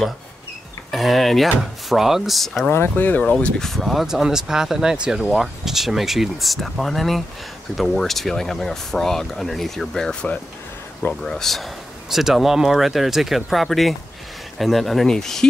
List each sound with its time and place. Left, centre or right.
0.9 s speech: centre
2.7 s speech: left
3.2 s speech: left
11.2 s speech: centre